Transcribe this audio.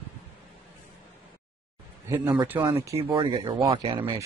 Hit number 2 on the keyboard, you get your walk animation.